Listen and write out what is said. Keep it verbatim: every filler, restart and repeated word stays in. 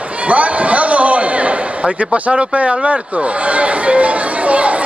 Rock Heatherhoy. Hai que pasar o pé, Alberto.